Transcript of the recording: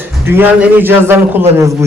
Dünyanın en iyi cihazlarını kullanıyoruz bu.